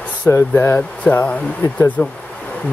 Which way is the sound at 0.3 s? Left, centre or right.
Left.